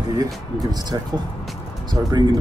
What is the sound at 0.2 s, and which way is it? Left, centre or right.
Speech, centre.